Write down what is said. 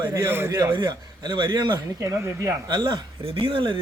വരിക വരിക വരിക അല്ല വരികണ്ണ. എനിക്ക് എന്നോ രതിയാണ്. അല്ല, രതിന്നല്ല.